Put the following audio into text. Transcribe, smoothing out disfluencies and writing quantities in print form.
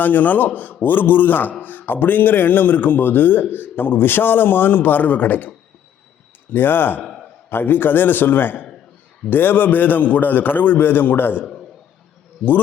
சொன்னாலும் ஒரு குரு தான் அப்படிங்கிற எண்ணம் இருக்கும்போது நமக்கு விஷாலமான பார்வை கிடைக்கும் இல்லையா? அப்படி கதையில் சொல்வேன், தேவ பேதம் கூடாது, கடவுள் பேதம் கூடாது. குரு.